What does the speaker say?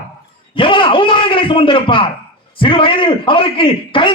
எவ்வளவு அவமானங்களை சுமந்திருப்பார். சிறு வயதில் அவருக்கு கல்வி.